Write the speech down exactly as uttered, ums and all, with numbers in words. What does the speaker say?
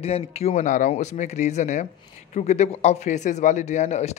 Design क्यों बना रहा हूँ उसमें एक रीज़न है, क्योंकि देखो अब फेसेस वाली डिज़ाइन।